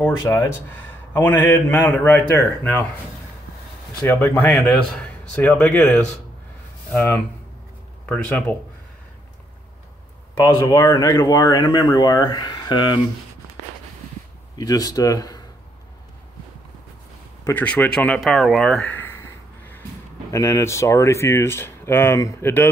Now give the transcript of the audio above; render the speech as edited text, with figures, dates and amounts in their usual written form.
Four sides. I went ahead and mounted it right there. Now, you see how big my hand is. See how big it is. Pretty simple. Positive wire, negative wire, and a memory wire. You just put your switch on that power wire, and then it's already fused. It does.